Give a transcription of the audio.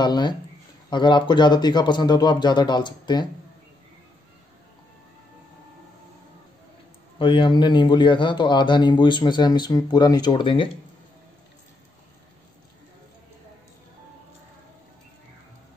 डालना है। अगर आपको ज़्यादा तीखा पसंद है तो आप ज़्यादा डाल सकते हैं। और ये हमने नींबू लिया था तो आधा नींबू इसमें से हम इसमें पूरा निचोड़ देंगे।